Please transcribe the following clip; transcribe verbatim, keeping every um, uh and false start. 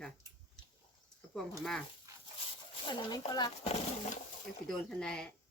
ค่ะ กระพวงพม่า แต่นั้นไม่ก็รัก ก็สิโดนคะแนน